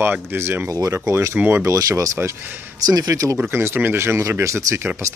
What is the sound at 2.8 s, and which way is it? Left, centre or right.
Speech, right.